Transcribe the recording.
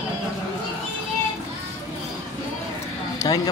Kain ka.